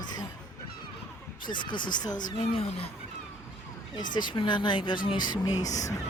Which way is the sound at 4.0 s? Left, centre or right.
Left.